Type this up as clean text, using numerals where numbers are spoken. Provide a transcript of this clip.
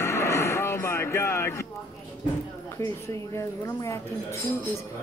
Oh my God. Okay, so you guys, what I'm reacting to is